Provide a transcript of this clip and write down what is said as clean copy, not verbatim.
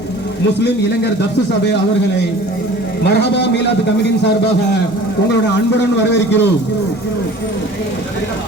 முஸ்லிம் இளைஞர் தப்சு சபை அவர்களை மர்ஹபா மீலாத் கமிட்டியின் சார்பாக உங்களோட அன்புடன் வரவேற்கிறோம்.